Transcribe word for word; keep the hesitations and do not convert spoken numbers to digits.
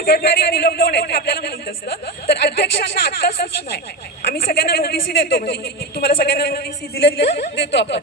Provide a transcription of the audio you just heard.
बिघडणारी मुलं कोण आहेत हे आपल्याला माहित असतं. तर अध्यक्षांना आता सूचना आहे, आम्ही सगळ्यांना नोटीसी देतो, म्हणजे तुम्हाला सगळ्यांना नोटीसी दिलेत ना, देतो आपण.